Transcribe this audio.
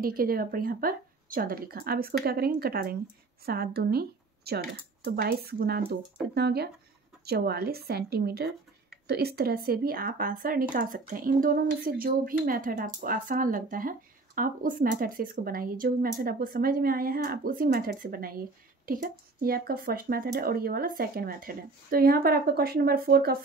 D के जगह पर यहाँ पर 14 लिखा। अब इसको क्या करेंगे, कटा देंगे, 7 दूनी 14, तो 22 गुना 2 कितना हो गया, 44 सेंटीमीटर। तो इस तरह से भी आप आंसर निकाल सकते हैं। इन दोनों में से जो भी मेथड आपको आसान लगता है आप उस मेथड से इसको बनाइए। जो भी मेथड आपको समझ में आया है आप उसी मेथड से बनाइए, ठीक है। ये आपका फर्स्ट मेथड है और ये वाला सेकंड मेथड है। तो यहाँ पर आपका क्वेश्चन नंबर 4 का।